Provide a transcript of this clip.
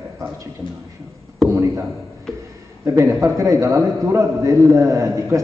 Pace che nasce, comunità. Ebbene, partirei dalla lettura di questa.